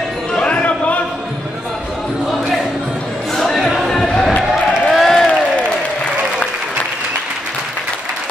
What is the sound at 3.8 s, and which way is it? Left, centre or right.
Basketball bounce, centre.